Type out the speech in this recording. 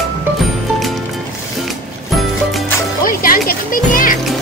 Ui, chào anh chị Pin nha.